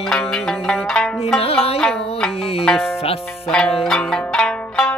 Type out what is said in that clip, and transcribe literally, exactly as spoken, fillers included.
になよいさっさい。